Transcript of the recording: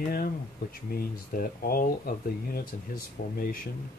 Him, which means that all of the units in his formation